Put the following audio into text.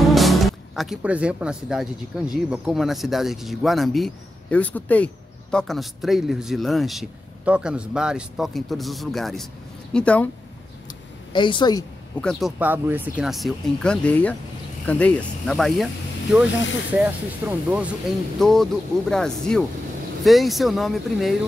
Aqui, por exemplo, na cidade de Candiba, como na cidade aqui de Guanambi, eu escutei. Toca nos trailers de lanche, toca nos bares, toca em todos os lugares. Então, é isso aí. O cantor Pablo, esse que nasceu em Candeias, na Bahia, que hoje é um sucesso estrondoso em todo o Brasil. Fez seu nome primeiro.